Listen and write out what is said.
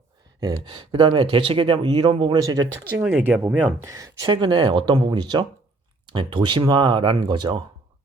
예. 그 다음에 대책에 대한 이런 부분에서 이제 특징을 얘기해 보면 최근에 어떤 부분 있죠? 예, 도심화라는 거죠.